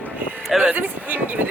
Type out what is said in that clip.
Evet. Özdemir him gibi.